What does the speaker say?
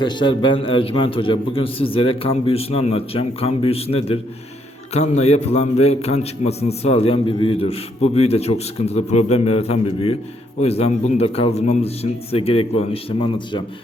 Arkadaşlar, ben Ercüment Hoca. Bugün sizlere kan büyüsünü anlatacağım. Kan büyüsü nedir? Kanla yapılan ve kan çıkmasını sağlayan bir büyüdür. Bu büyü de çok sıkıntılı, problem yaratan bir büyü. O yüzden bunu da kaldırmamız için size gerekli olan işlemi anlatacağım.